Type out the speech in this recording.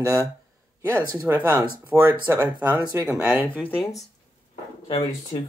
Yeah, that's what I found. For stuff I found this week, I'm adding a few things. So I'm just two.